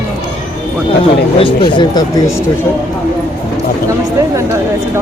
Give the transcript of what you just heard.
Vice President of the institution. ನಮಸ್ತೆ, ನನ್ನ ಹೆಸರು.